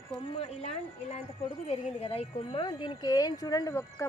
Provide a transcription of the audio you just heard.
కొమ్మ ఇలాంటి పొడుగు పెరిగింది కదా ఈ కొమ్మ, దీనికి ఏం చూడండి ఒక్క